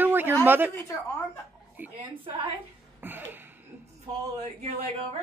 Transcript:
What your mother... Get your arm inside. Pull your leg over.